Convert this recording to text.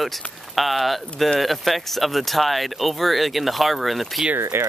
The effects of the tide over like in the harbor, in the pier area.